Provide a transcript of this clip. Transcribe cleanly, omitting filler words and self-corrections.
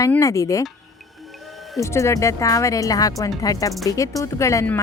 ಸಣ್ಣದಿದೆ. ಇಷ್ಟು ದೊಡ್ಡ ತಾವರೆಲ್ಲ ಹಾಕುವಂತಹ ಟಬ್ಬಿಗೆ ತೂತುಗಳನ್ನು.